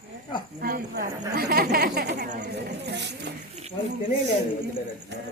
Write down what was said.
వాళ్ళకి తెలియలేదు.